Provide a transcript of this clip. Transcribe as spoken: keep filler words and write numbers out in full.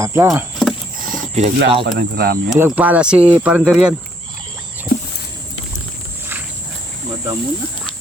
Apla. Pinagpala. Wala pa ng karami. Pinagpala si Parenderian. Madamo na.